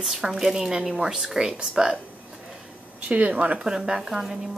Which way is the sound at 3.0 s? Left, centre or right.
Right.